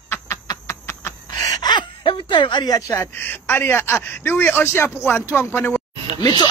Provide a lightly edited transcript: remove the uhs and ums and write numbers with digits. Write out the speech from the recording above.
Every time Annie a chat, Annie, the way how she a put one twang pon the word. Me too.